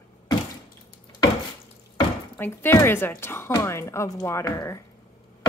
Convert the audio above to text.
Like, there is a ton of water.